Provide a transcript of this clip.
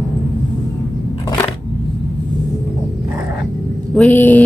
Wih.